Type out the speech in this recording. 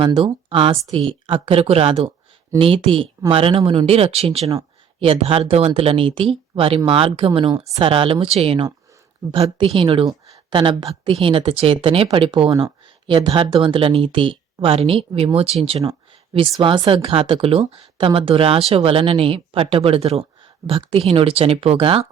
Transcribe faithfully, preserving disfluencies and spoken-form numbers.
మందు ఆస్తి అక్కరకు రాదు. నీతి మరణము నుండి రక్షించును. యథార్థవంతుల నీతి వారి మార్గమును సరాలము చేయును. భక్తిహీనుడు తన భక్తిహీనత చేతనే పడిపోవును. యథార్థవంతుల నీతి వారిని విమోచించును. విశ్వాసఘాతకులు తమ దురాశ వలననే పట్టబడుదురు. భక్తిహీనుడు చనిపోగా.